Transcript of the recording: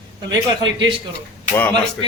તમે એકવાર ખાલી ટેસ્ટ કરો. વાહ, મસ્ત.